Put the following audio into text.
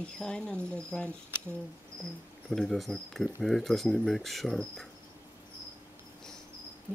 Behind and the branch to the. But it does not get, doesn't it make sharp?